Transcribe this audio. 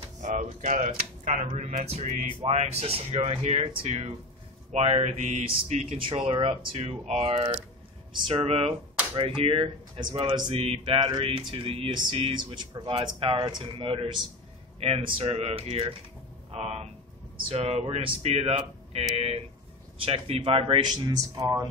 We've got a kind of rudimentary wiring system going here to wire the speed controller up to our servo right here, as well as the battery to the ESCs, which provides power to the motors and the servo here. So we're going to speed it up and check the vibrations on